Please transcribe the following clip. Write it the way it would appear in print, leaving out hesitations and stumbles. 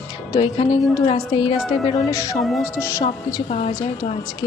তো এখানে কিন্তু এই রাস্তায় বেরোলে সমস্ত সব কিছু পাওয়া যায়। তো আজকে।